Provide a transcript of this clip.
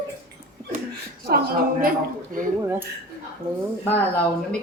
ฟังรู้ด้วย รู้นะ รู้ บ้านเรานะไม่